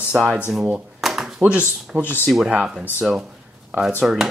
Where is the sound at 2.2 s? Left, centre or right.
Centre.